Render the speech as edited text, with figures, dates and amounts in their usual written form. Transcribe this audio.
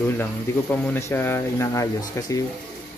Doon lang, hindi ko pa muna siya inaayos kasi.